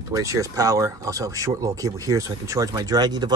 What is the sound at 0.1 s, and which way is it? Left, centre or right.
Speech, centre.